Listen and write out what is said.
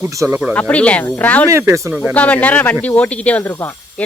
கூட்டு சொல்லக்கூடாது. அப்படி இல்ல, டிராவல் பேசணுங்க. 3/4 மணி நேரம் வண்டி ஓட்டிக்கிட்டே வந்திருக்கோம்.